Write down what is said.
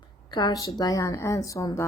Karşıda, yani en sonda.